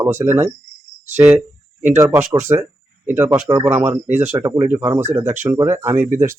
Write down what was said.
ভালো ছেলে নাই। সে ইন্টার পাস করছে। ইন্টার পাস করার পর আমার নিজস্ব একটা পোলট্রি ফার্ম আছে, এটা দেখশন করে আমি বিদেশ।